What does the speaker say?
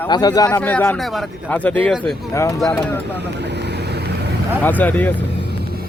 আচ্ছা যান আপনি যান। আচ্ছা ঠিক আছে, এখন যান আপনি। আচ্ছা ঠিক আছে।